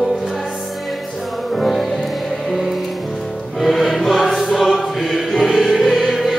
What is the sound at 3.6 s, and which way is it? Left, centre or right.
Choir, centre.